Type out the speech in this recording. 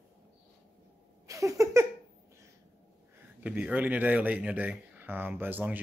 Could be early in your day or late in your day, but as long as you